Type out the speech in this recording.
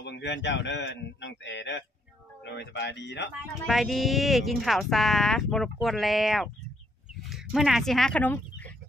ເບິ່ງເຮືອນເຈົ້າເດີ ນ້ອງເຕເດີ. ໂດຍ ສະບາຍດີເນາະ. ສະບາຍດີ ກິນເຂົ້າຊາ ບໍ່ລົບກວນແລ້ວ. ມື້ໜ້າຊິຫາຂະໜົມ